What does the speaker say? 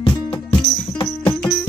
(no speech)